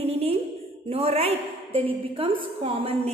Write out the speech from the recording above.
Any name? No, right? Then it becomes common name.